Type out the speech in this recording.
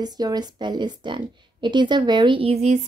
Your spell is done. It is a very easy.